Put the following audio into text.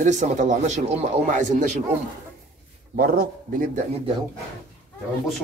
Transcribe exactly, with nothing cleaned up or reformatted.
لسه ما طلعناش الام أو ما عزلناش الام بره، بنبدا ندي اهو. تمام. بصوا.